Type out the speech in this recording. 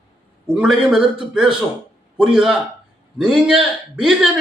உங்களையும் எதிர்த்து பேசும். புரியுதா? நீங்க பிஜேபி.